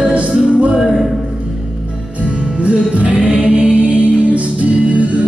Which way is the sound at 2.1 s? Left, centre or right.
Right.